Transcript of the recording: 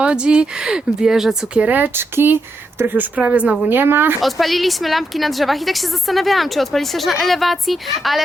Chodzi, bierze cukiereczki, których już prawie znowu nie ma. Odpaliliśmy lampki na drzewach i tak się zastanawiałam, czy odpalić też na elewacji, ale